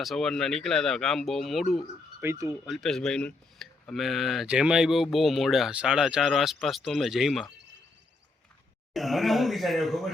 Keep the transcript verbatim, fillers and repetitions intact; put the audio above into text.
સવારના નીકળ્યા હતા, કામ બહુ મોડું પત્યું અલ્પેશભાઈનું. અમે જમ્યાય બહુ બહુ મોડા, સાડા ચાર આસપાસ તો અમે જમ્યા. મને શું વિચાર આવ્યો ખબર?